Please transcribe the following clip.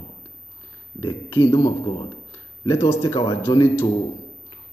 The kingdom of God. Let us take our journey to